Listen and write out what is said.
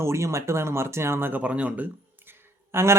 ഒടിയൻ മറ്റതാണ് മറിച്ചാണെന്നൊക്കെ പറഞ്ഞുകൊണ്ട് അങ്ങനെ.